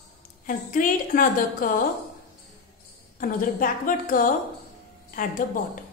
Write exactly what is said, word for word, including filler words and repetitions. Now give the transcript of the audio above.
And create another curve, another backward curve at the bottom.